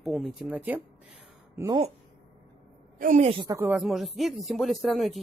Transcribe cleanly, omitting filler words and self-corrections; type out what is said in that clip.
Полной темноте. Но у меня сейчас такой возможности нет. И тем более все равно эти